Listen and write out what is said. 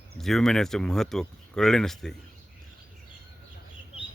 जीवमेण्याचं महत्त्व कळले नसते.